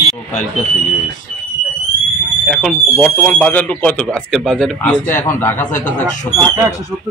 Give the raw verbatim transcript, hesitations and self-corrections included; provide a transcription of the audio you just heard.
কালকে থেকে হয়েছে। এখন বর্তমান বাজার কত আজকের বাজারে পেঁয়াজ? আজকে এখন ঢাকা চাইতেছে একশো সত্তর টাকা।